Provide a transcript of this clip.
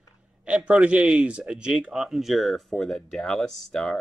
And Proteges, Jake Oettinger for the Dallas Stars.